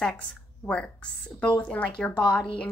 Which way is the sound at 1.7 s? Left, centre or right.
Left.